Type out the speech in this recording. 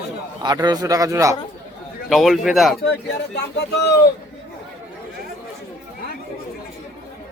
1800 টাকা জোড়া, double feather.